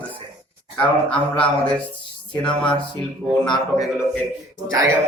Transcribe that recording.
কারণ আমরা আমাদের সিনেমা, শিল্প, নাটক এগুলোকে জায়গা।